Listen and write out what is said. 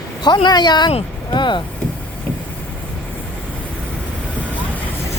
เคาะหน้ายาง เออ